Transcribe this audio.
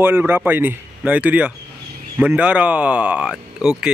Berapa ini? Nah, itu dia. Mendarat. Oke.